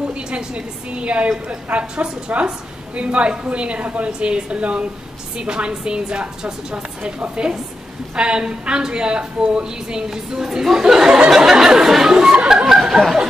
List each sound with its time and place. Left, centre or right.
0.1 s a woman's voice: right; by 12.3 s centre
12.6 s snicker: centre